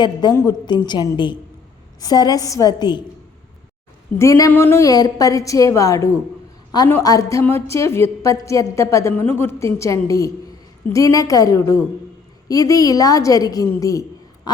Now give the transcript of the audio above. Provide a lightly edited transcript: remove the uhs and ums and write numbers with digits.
అర్థం గుర్తించండి. సరస్వతి. దినమును ఏర్పరిచేవాడు అను అర్థమొచ్చే వ్యుత్పత్త్యర్థ పదమును గుర్తించండి. దినకరుడు. ఇది ఇలా జరిగింది.